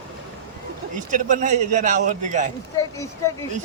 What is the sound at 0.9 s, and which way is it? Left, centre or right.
A man's voice, right.